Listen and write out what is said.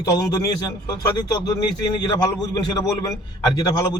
তদন্ত নিয়েছেন, সঠিক তদন্ত নিয়েছেন, যেটা ভালো বুঝবেন সেটা বলবেন, আর যেটা ভালো।